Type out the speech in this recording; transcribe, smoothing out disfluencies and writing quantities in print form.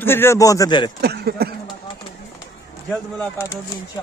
بہٕ وَن ژٕ ڈایریکٹ۔ जल्द मुलाकात होगी। जल्द मुलाकात होगी इंशाअल्लाह।